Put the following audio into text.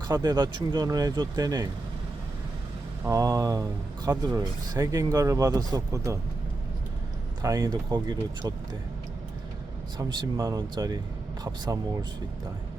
카드에다 충전을 해줬대네. 아, 카드를 3개인가를 받았었거든. 다행히도 거기로 줬대. 30만원짜리 밥 사 먹을 수 있다.